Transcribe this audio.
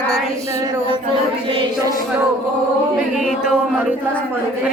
श्लोको विजेतो श्लोको विगीतो मरुतः.